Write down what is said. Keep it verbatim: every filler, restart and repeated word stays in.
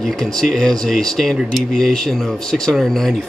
You can see it has a standard deviation of six hundred ninety.